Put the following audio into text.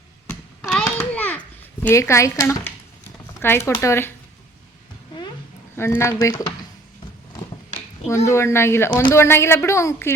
ಏ ಕಾಯಿ ಕಣ, ಕಾಯಿ ಕೊಟ್ಟವ್ರೆ. ಹಣ್ಣಾಗಬೇಕು. ಒಂದು ಹಣ್ಣಾಗಿಲ್ಲ, ಒಂದು ಹಣ್ಣಾಗಿಲ್ಲ ಬಿಡು.